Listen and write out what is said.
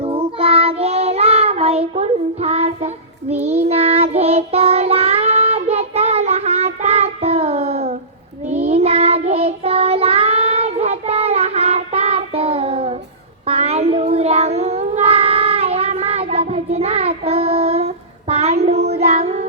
तुका गेला वैकुंठास, वीणा घेतला घेतला हातात, वीणा घेतला घेतला हातात, पांडुरंगा या माझ्या भजनात, पांडुरंग.